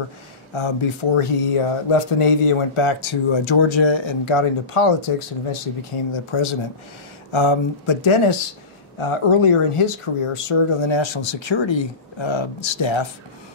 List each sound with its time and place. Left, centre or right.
0.6 s speech: left